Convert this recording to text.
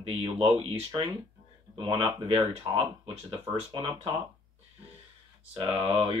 The low E string, the one up the very top, which is the first one up top. So